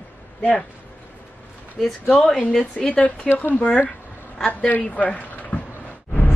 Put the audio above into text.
There. Let's go and let's eat our cucumber at the river.